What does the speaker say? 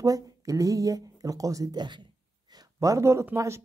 اللي هي القوس الداخلي. برضو ال 12.